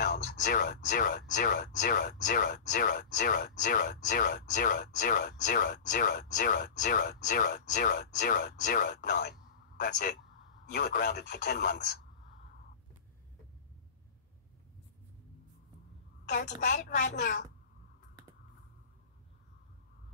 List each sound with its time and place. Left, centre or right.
0.0 s speech: left
16.3 s speech: left